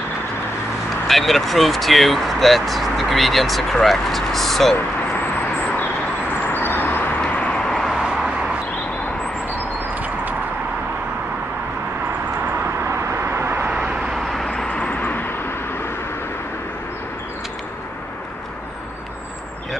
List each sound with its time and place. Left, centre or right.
1.0 s speech: centre
6.5 s vehicle: left
7.2 s vehicle: left
7.6 s vehicle: centre
7.9 s vehicle: centre
9.9 s a sound: right
13.3 s vehicle: right
13.7 s vehicle: right
14.9 s vehicle: left